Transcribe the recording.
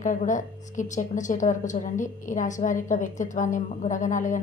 ఇక్కడ కూడా స్కిప్ చేయకుండా చివరి వరకు చూడండి. ఈ రాశి వారి యొక్క వ్యక్తిత్వాన్ని, గుణగణాలు.